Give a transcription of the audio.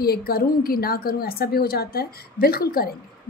ये करूं कि ना करूं, ऐसा भी हो जाता है। बिल्कुल करेंगे।